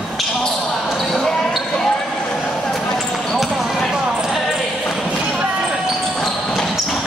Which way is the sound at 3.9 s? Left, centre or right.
Centre.